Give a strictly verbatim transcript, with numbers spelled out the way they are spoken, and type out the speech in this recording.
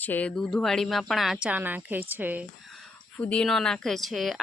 છે. દૂધવાળીમાં પણ આ ચા નાખે છે, ફુદીનો નાખે છે.